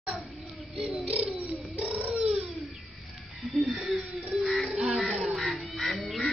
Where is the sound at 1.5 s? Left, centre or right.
Right.